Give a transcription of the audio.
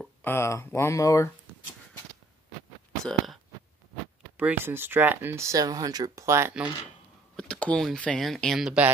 lawnmower. It's a Briggs & Stratton 700 Platinum with the cooling fan and the